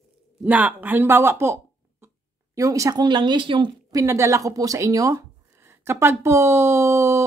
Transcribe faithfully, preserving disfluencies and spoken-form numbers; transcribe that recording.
Na halimbawa po, yung isa kong langis, yung pinadala ko po sa inyo, kapag po